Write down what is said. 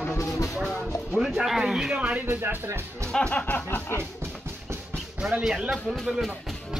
Full ಜಾತ್ರೆ ಈಗ ಮಾಡಿದ್ದು ಜಾತ್ರೆ ನೋಡಲ್ಲಿ ಎಲ್ಲ ಫುಲ್ ಬಲೂನು.